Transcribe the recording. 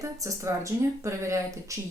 Це ствердження, перевіряєте, чи